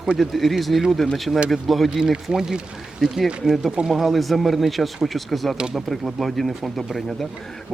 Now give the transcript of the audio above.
Ходять різні люди, починає від благодійних фондів, які допомагали за мирний час, хочу сказати, от, наприклад, благодійний фонд «Добриня». Да?